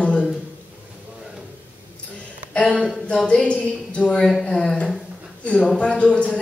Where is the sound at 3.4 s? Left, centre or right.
Left.